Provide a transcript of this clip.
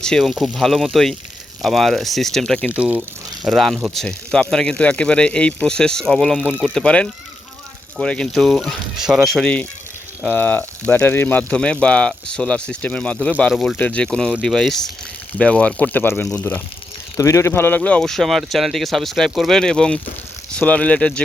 এবং খুব ভালো মতোই আমার সিস্টেমটা কিন্তু রান হচ্ছে। তো আপনারা কিন্তু একেবারে এই প্রসেস অবলম্বন করতে পারেন, করে কিন্তু সরাসরি ব্যাটারির মাধ্যমে বা সোলার সিস্টেমের মাধ্যমে 12 ভোল্টের যে কোনো ডিভাইস ব্যবহার করতে পারবেন বন্ধুরা। তো ভিডিওটি ভালো লাগলে অবশ্যই আমার চ্যানেলটিকে সাবস্ক্রাইব করবেন এবং সোলার রিলেটেড যে